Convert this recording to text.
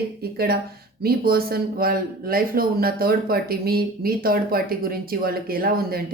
ఇక్కడ మీ పర్సన్ వాళ్ళ లైఫ్లో ఉన్న థర్డ్ పార్టీ, మీ థర్డ్ పార్టీ గురించి వాళ్ళకి ఎలా ఉందంటే.